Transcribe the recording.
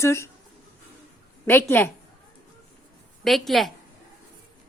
Otur. Bekle. Bekle.